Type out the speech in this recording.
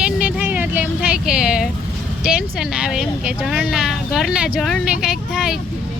બેનને થાય ને એટલે એમ થાય કે ટેન્શન આવે એમ કે જણના ઘરના જણને કંઈક થાય.